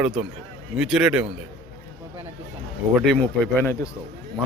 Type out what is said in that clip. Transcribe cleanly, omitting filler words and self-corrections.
అడుగుతుండ్రు. మీ rate ఏముంది? 1.30 పైన అయితే ఇస్తావు.